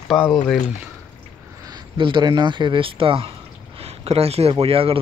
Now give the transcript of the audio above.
Del drenaje de esta Chrysler Voyager.